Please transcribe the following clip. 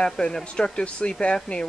And obstructive sleep apnea.